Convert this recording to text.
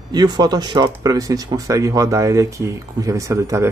E o Photoshop, para ver se a gente consegue rodar ele aqui com o gerenciador de